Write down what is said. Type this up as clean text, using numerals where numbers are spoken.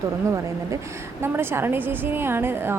തുറന്നു പറയുന്നുണ്ട്. നമ്മുടെ ശരണി ചേച്ചിനെയാണ്.